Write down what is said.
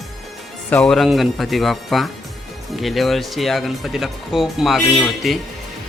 चौरंग गणपती बाप्पा. गेल्या वर्षी या गणपतीला खूप मागणी होती.